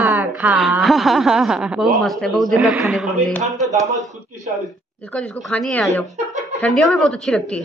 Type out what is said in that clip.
खा, बहुत मस्त है, बहुत दिन बाद खाने को मिल रही है। खान का दामाद खुद की शादी। जिसको जिसको खानी है आ जाओ, ठंडियों में बहुत अच्छी लगती है।